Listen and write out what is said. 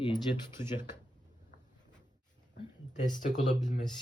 İyice tutacak. Destek olabilmesi.